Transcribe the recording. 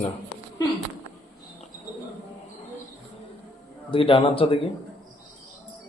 না। দেখি ডান হাতটা দেখি।